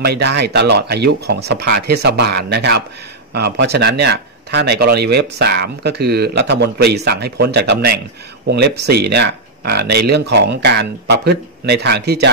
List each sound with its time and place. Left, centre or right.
0.0 s speech: right